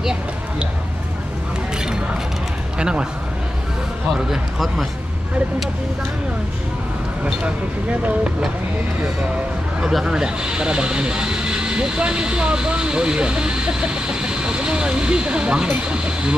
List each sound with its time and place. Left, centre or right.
2.8 s a man's voice: centre
4.3 s speech: centre
10.0 s speech: centre